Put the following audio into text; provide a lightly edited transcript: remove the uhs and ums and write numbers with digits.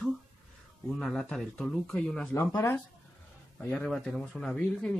Una lata del Toluca y unas lámparas. Allá arriba tenemos una virgen.